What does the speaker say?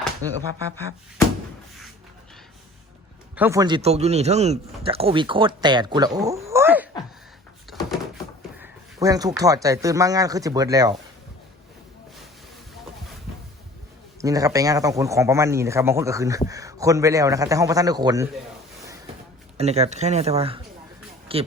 เออพับพับพับ เทิงฝนจิตกอยู่นี่เทิงจะโควิดโคตรแตดกูละโอ้ย กูยังทุกข์ถอดใจตื่นมางานคือจะเบิดแล้ว นี่นะครับไปงานก็ต้องขนของประมาณนี้นะครับบางคนก็ขึ้นคนไปแล้วนะครับ แต่ห้องประธานได้ขน อันนี้ก็แค่เนี้ยแต่ว่า เก็บ